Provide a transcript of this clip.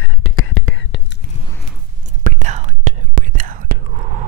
Good, good, good. Breathe out, breathe out.